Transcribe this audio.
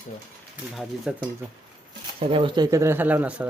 भाजीचा चमचा, सगळ्या गोष्टी एकत्र असायला लावून असतात.